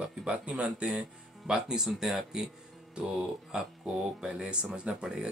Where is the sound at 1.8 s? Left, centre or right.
Centre.